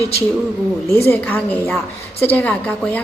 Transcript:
ခြေဥကို40ခါငယ်ရစစ်တပ်ကကာကွယ်ရ။